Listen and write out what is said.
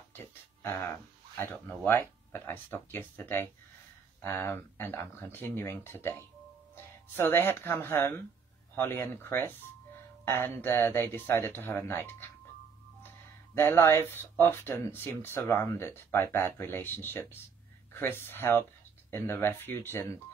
It. I don't know why, but I stopped yesterday, and I'm continuing today. So they had come home, Holly and Chris, and they decided to have a nightcap. Their lives often seemed surrounded by bad relationships. Chris helped in the refuge and